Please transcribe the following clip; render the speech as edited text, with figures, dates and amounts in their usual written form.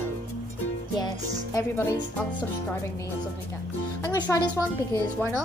Yes, everybody's unsubscribing me or something like that. I'm gonna try this one because why not?